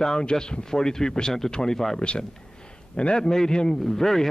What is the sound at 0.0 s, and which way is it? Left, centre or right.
A man's voice, centre.